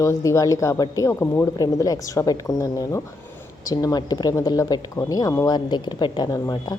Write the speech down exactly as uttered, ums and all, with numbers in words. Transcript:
రోజు దివాళీ కాబట్టి ఒక మూడు ప్రమిదలు ఎక్స్ట్రా పెట్టుకున్నాను నేను. చిన్న మట్టి ప్రమిదల్లో పెట్టుకొని అమ్మవారి దగ్గర పెట్టాను అనమాట.